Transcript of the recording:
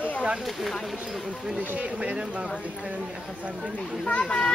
Yardım etmeye çalışırım und böyle şey ama Eren var burada. Ich kann ja nicht einfach sagen, ben de gidelim.